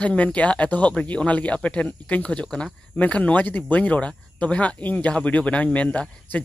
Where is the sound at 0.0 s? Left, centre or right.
Centre.